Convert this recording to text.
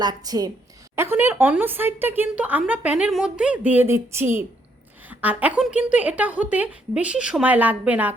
লাগছে। এখন এর অন্য সাইডটা কিন্তু আমরা প্যানের মধ্যে দিয়ে দিচ্ছি। আর এখন কিন্তু এটা হতে বেশি সময় লাগবে না।